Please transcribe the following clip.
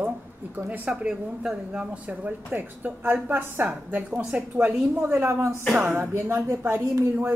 Y con esa pregunta, digamos, cierro el texto, al pasar del conceptualismo de la avanzada Bienal de París.